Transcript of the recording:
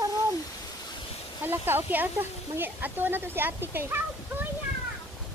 Karon. Hala ka, okay ato. Ato na to si ate kay. Help, Kuya!